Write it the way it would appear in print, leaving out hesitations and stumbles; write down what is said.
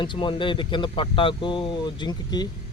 మంచి మందే ఇది. కింద పట్టాకు జింక్కి.